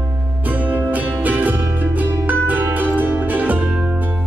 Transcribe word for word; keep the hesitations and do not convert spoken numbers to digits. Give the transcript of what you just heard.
(no speech)